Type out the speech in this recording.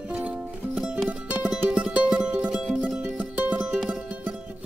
(no speech)